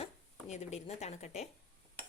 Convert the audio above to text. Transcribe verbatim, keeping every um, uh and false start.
ഇനി ഇതിവിടെ ഇരുന്ന് തണുക്കട്ടെ.